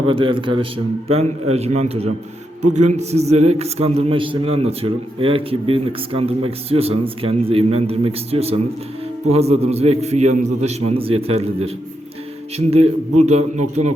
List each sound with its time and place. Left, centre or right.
0.1 s a man's voice: right